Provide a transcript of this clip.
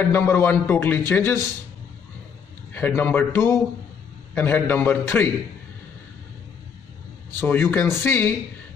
Head number 1 totally changes, head number 2 and head number 3. So you can see